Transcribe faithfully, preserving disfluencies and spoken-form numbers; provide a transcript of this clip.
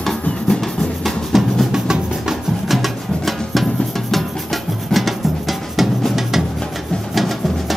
(no speech)